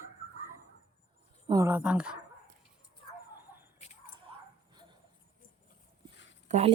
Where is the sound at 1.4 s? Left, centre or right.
Centre.